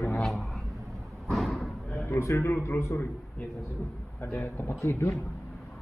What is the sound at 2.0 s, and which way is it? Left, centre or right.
Speech, left.